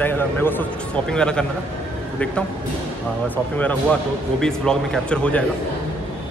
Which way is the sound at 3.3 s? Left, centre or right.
Centre.